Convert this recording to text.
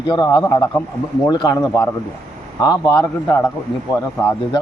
മിക്കവാറും അതടക്കം മുകളിൽ കാണുന്ന പാറക്കെട്ടുമാണ്. ആ പാറക്കെട്ട് അടക്കം ഇനി പോരാൻ സാധ്യത.